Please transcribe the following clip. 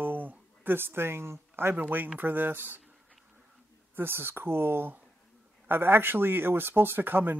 This thing, I've been waiting for this. This is cool. It was supposed to come in